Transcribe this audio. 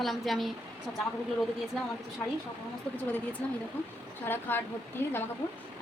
বললাম যে আমি সব জামা কাপড়গুলো রোদে দিয়েছিলাম, আমার কিছু শাড়ি সব সমস্ত কিছু রোদে দিয়েছিলাম। এই দেখো সারা খাট ভর্তি জামা কাপড়।